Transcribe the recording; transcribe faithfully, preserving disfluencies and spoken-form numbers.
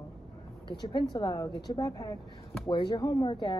Get your pencil out, get your backpack. Where's your homework at?